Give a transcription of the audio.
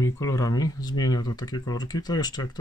Kolorami. Zmienia to takie kolorki. To jeszcze jak to.